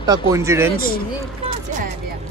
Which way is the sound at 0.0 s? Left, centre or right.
Centre.